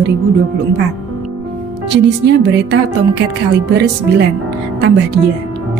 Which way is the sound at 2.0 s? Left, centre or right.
Right.